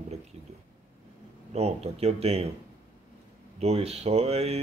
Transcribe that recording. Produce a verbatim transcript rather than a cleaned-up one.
Aqui do... Pronto, aqui eu tenho dois sóis.